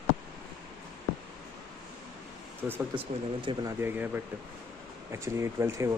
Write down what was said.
तो इस वक्त इसको 11th बना दिया गया है, बट एक्चुअली ये 12th है।